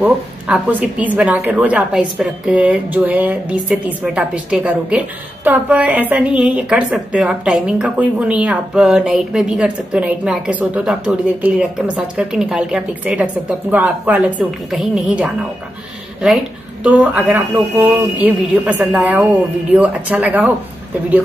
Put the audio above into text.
आपको उसके पीस बनाकर रोज आप आइस पर रख के जो है 20 से 30 मिनट आप स्टे करोगे तो आप ऐसा नहीं है ये कर सकते हो आप, टाइमिंग का कोई वो नहीं है, आप नाइट में भी कर सकते हो। नाइट में आके सोते हो तो आप थोड़ी देर के लिए रख के मसाज करके निकाल के आप एक साइड रख सकते हो, आपको अलग से उठ के कहीं नहीं जाना होगा, राइट। तो अगर आप लोगों को ये वीडियो पसंद आया हो, वीडियो अच्छा लगा हो तो वीडियो।